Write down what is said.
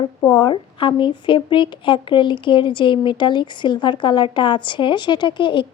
পর আমি ফেব্রিক অ্যাক্রেলিকের যে মেটালিক সিলভার কালারটা আছে সেটাকে।